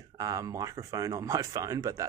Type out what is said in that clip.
microphone on my phone, but